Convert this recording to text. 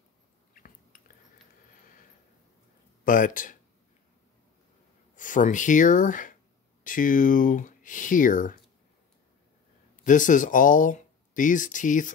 But from here to here, this is all, these teeth